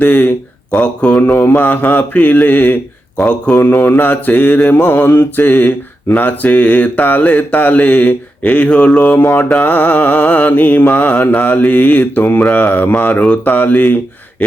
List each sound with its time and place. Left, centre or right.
0.0 s speech: left
1.3 s mantra: left
3.2 s speech: centre
3.6 s mantra: left
9.1 s mantra: left